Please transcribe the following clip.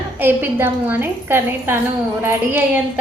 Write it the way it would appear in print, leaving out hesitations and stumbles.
వేపిద్దాము అని, కానీ తను రెడీ అయ్యేంత.